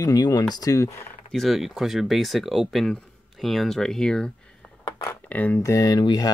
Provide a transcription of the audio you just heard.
New ones too. These are, of course, your basic open hands right here. And then we have